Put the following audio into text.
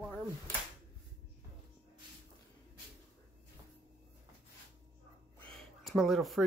Alarm. It's my little fridge.